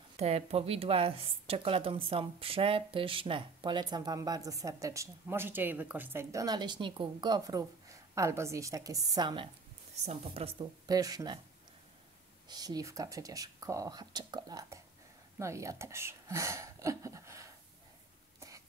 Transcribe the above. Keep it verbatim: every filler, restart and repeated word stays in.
Te powidła z czekoladą są przepyszne. Polecam Wam bardzo serdecznie. Możecie je wykorzystać do naleśników, gofrów albo zjeść takie same. Są po prostu pyszne. Śliwka przecież kocha czekoladę. No i ja też.